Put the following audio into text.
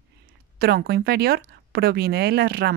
Tronco inferior proviene de las ramas.